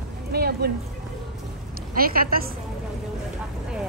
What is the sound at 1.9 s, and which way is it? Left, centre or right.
Speech, right.